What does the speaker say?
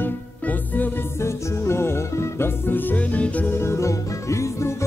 Po selu se čulo da se ženi Đuro iz drugog.